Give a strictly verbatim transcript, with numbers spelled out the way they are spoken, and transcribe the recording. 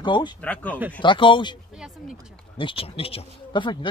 Kouš? Trakouš. Trakouš? Já jsem Nikča. Nikča, Nikča. Perfektní.